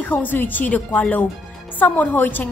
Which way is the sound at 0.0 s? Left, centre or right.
Left.